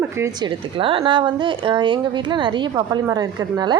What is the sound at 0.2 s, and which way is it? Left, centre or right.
A woman's voice, centre.